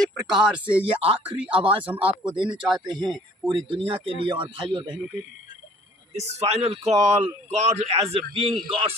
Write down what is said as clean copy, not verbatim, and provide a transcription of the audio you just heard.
प्रकार से ये आखिरी आवाज हम आपको देने चाहते हैं पूरी दुनिया के लिए और भाई और बहनों के लिए। This final call, God as a being God's.